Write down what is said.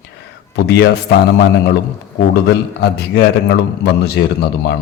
പുതിയ സ്ഥാനമാനങ്ങളും കൂടുതൽ അധികാരങ്ങളും വന്നു ചേരുന്നതുമാണ്.